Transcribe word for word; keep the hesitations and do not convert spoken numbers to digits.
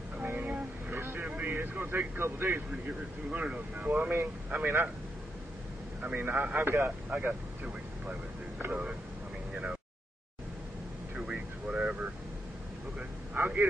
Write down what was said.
I mean, It shouldn't be. It's gonna take a couple days for me to get rid of two hundred of them now. Well, I mean, I mean, I, I mean, I, I've got, I got two weeks to play with, dude. So, Okay. I mean, you know, two weeks, whatever. Okay. I'll get